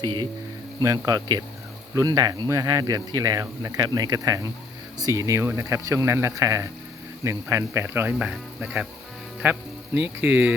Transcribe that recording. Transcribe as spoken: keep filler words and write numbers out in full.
สีเมืองเกาะเกร็ดลุ้นด่างเมื่อ ห้า เดือนที่แล้วนะครับ ในกระถาง สี่ นิ้วนะครับ ช่วงนั้นราคา หนึ่งพันแปดร้อย บาทนะครับ ครับนี่คือ